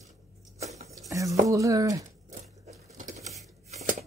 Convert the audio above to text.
A ruler.